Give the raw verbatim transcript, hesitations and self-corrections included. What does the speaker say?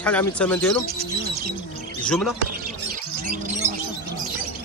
شحال عامل الثمن ديالهم؟ الجملة؟